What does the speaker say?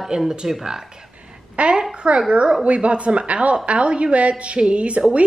In the 2-pack. At Kroger, we bought some Alouette cheese. We